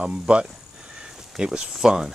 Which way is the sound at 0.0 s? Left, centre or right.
Right.